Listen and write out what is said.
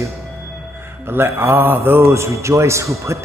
But let all those rejoice who put